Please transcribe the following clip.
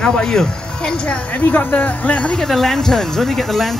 How about you? Kendra. Have you got the? How do you get the lanterns? Where do you get the lanterns?